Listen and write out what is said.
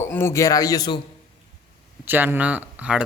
હું ઘેર આવી ગયો છું 4ના.